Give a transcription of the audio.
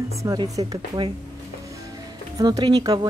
Смотрите, какой. Внутри никого.